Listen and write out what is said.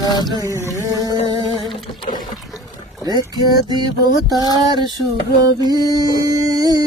রেখে দিব তার সুরভি।